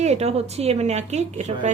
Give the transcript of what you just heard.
এটা হচ্ছে ইয়েমেনি আকিক, এটা প্রাইস।